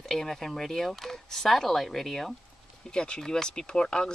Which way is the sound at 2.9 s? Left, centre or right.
Left.